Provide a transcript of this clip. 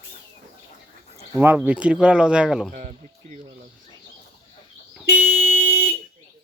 তোমার বিক্রি করা লস হয়ে গেল। হ্যাঁ, বিক্রি করা লস।